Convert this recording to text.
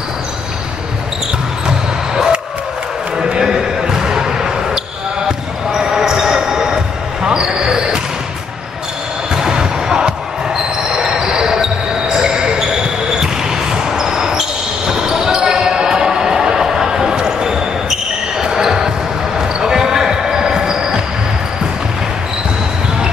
Huh?